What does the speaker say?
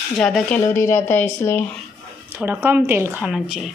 ज़्यादा कैलोरी रहता है, इसलिए थोड़ा कम तेल खाना चाहिए।